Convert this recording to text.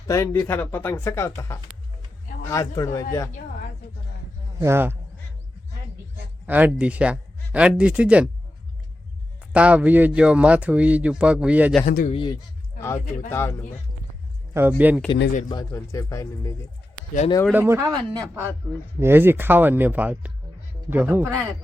ત્રણ દીથાના પતંગ સકાવતા. હા, આજ ભણવા જા. હા, 8 દિશા, 8 દિવસ થઈ જાય ને. તાવ વિયો ગયો, માથું વીયો ગયું, પગ વિયા જાય, હાંધું વિયો ગયું, આવતું તાવ ને. હવે બેન કે નજર બાંધવાની છે, ભાઈની નજર એને આવડે મોટ. ખાવાનું ને ભાવતું. હજી ખાવાનું ને ભાવતું જો હું. પરાણે.